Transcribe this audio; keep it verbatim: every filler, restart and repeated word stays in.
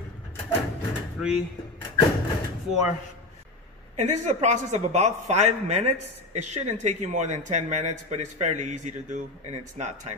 Three, four. And this is a process of about five minutes. It shouldn't take you more than ten minutes, but it's fairly easy to do and it's not time.